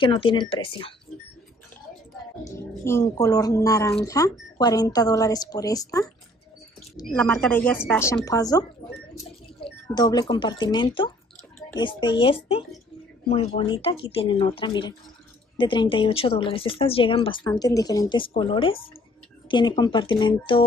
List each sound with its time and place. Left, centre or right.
0.0 s speech: centre
2.4 s speech: centre
9.7 s speech: centre